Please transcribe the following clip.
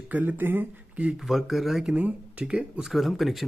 कर लेते हैं कि वर्क कर रहा है कि नहीं, ठीक है। उसके बाद हम कनेक्शन।